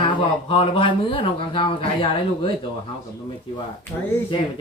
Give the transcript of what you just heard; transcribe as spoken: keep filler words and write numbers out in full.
พอพอแล้วบ่ให้มือน้องกลางข้าวกายยาได้ลูกเอ้ยตัวเฮาก็บ่แม่นที่ว่าแจ้ง.